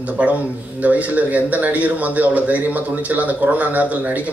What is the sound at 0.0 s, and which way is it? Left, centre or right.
A man's voice, right.